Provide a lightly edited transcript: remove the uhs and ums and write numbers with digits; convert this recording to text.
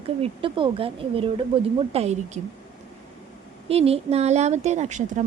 വിട്ടുപോകാൻ ഇവരോട് ബുദ്ധിമുട്ടായിരിക്കും. ഇനി നാലാമത്തെ നക്ഷത്രം.